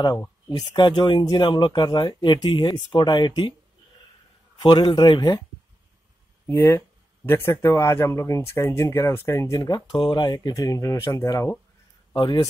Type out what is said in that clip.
रहा हूँ। इसका जो इंजन हम लोग कर रहा है 80 है, Skoda 80 4 wheel drive है। ये देख सकते हो आज हम लोग इसका इंजन कह रहा है, उसका इंजन का थोड़ा एक इंफॉर्मेशन दे रहा हूँ। और ये।